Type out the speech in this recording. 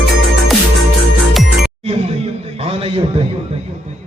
ആനയൂട്ടും.